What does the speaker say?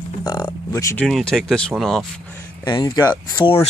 But you do need to take this one off. And you've got four